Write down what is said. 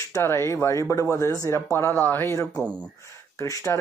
கிருஷ்ணரை வழிபடுவது சிறப்பானதாக இருக்கும். கிருஷ்ணர்.